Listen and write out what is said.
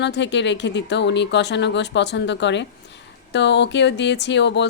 থেকে রেখে দিত, উনি কষানো গোশ পছন্দ করে, তো ওকেও দিয়েছি। ও।